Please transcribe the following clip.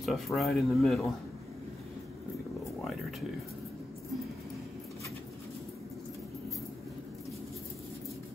Stuff right in the middle. Maybe a little wider too.